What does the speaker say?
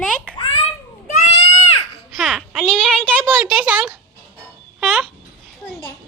एक. हा, आणि विहान काय बोलते सांग. हा.